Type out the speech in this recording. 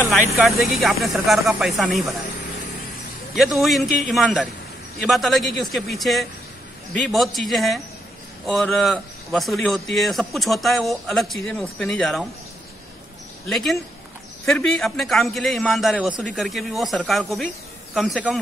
Light काट देगी कि आपने सरकार का पैसा नहीं भरा है। ये तो हुई इनकी ईमानदारी। ये बात अलग है कि उसके पीछे भी बहुत चीज़ें हैं और वसूली होती है, सब कुछ होता है, वो अलग चीज़ें, मैं उस पर नहीं जा रहा हूँ। लेकिन फिर भी अपने काम के लिए ईमानदार है, वसूली करके भी वो सरकार को भी कम से कम।